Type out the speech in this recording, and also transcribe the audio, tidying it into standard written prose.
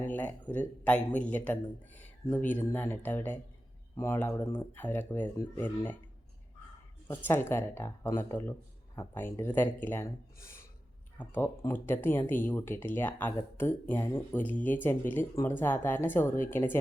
ഒരു ടൈം ഇല്ലട്ടെന്ന്. ഇന്ന് വിരുന്നാണ് കേട്ടോ അവിടെ. മോളവിടെ നിന്ന് അവരൊക്കെ വരുന്നത് കുറച്ച് ആൾക്കാരേട്ടാ വന്നിട്ടുള്ളൂ. അപ്പം അതിന്റെ ഒരു തിരക്കിലാണ്. അപ്പോൾ മുറ്റത്ത് ഞാൻ തീ കൂട്ടിയിട്ടില്ല. അകത്ത് ഞാൻ വലിയ ചെമ്പിൽ നമ്മൾ സാധാരണ ചോറ് വയ്ക്കുന്ന.